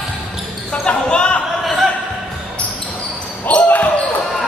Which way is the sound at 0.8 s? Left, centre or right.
Left.